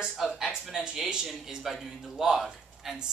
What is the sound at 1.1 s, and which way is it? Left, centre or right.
Speech, centre.